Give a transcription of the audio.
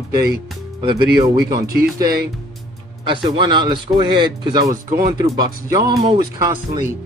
Day of the video week on Tuesday. I said, why not? Let's go ahead, because I was going through boxes. Y'all, I'm always constantly